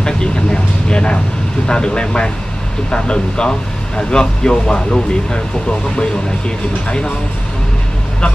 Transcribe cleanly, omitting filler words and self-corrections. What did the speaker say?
Phát triển ngành nào, nghề nào, chúng ta đừng lan man, chúng ta đừng có góp vô và lưu niệm hay photocopy đồ này kia thì mình thấy nó rất.